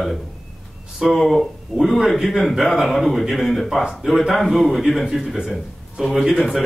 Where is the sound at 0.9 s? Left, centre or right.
Centre.